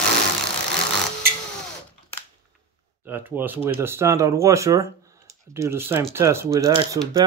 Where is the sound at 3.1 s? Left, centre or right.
Centre.